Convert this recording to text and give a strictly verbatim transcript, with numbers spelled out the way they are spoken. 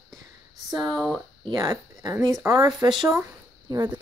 So yeah, and these are official. Here are the